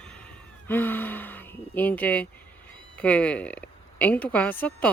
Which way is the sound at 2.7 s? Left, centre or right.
Centre.